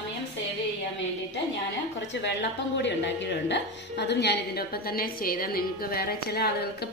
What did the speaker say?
സമയം സേവ് ചെയ്യാൻ വേണ്ടിയിട്ട് ഞാൻ കുറച്ച് വെള്ളപ്പം കൂടി ഉണ്ടാക്കിയിട്ടുണ്ട്. അതും ഞാൻ ഇതിന്റെ ഒപ്പം തന്നെ ചെയ്ത് നിങ്ങൾക്ക് വേറെ ചില ആളുകൾക്ക്.